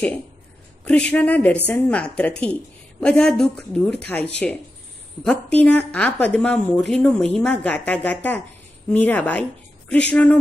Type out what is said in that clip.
છે. કૃષ્ણના દર્શન માત્રથી બધા દુઃખ દૂર થાય છે. ભક્તિના આ પદમાં મોરલીનો મહિમા ગાતા ગાતા મીરાબાઈ કૃષ્ણનો